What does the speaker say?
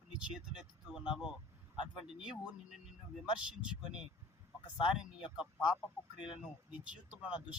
నీ చేతులు ఎత్తుతూ ఉన్నావో, అటువంటి నీవు నిన్ను నిన్ను విమర్శించుకొని ఒకసారి నీ యొక్క పాపపు క్రియలను, నీ జీవితంలో ఉన్న.